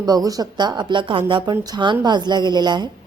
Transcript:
बघू शकता, आपला कांदा पण छान भाजला गेलेला आहे.